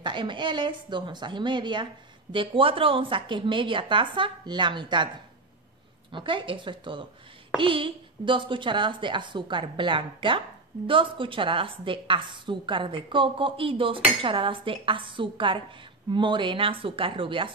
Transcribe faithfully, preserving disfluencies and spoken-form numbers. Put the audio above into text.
Mililitros, dos onzas y media. De cuatro onzas, que es media taza, la mitad. ¿Ok? Eso es todo. Y dos cucharadas de azúcar blanca, dos cucharadas de azúcar de coco y dos cucharadas de azúcar morena, azúcar rubia.